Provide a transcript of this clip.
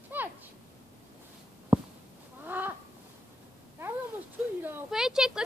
Touch. Ah, that was almost to you though. Wait, check.